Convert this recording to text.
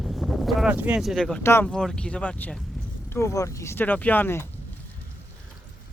Coraz więcej tego. Tam worki, zobaczcie. Tu worki, styropiany.